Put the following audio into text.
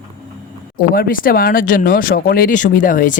ওভারব্রিজটা বানানোর জন্য সকলেরই সুবিধা হয়েছে।